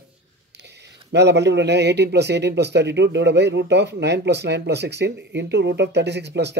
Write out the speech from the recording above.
மேலே multiple பண்ண 18 plus 18 plus 32 divide by root of 9 plus 9 plus 16 into root of 36 plus.